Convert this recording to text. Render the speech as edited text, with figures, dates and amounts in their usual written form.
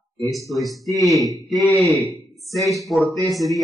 Esto es t, t, 6 por t sería